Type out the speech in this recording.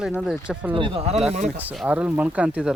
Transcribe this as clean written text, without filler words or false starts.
ಇನ್ನೊಂದು HFL. ಇದು RL ಮಣಕ. RL ಮಣಕ ಅಂತಿದ್ದಾರೆ.